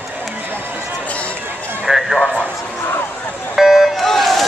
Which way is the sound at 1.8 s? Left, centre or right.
Centre.